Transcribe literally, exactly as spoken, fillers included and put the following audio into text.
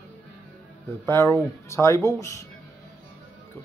The barrel tables. Got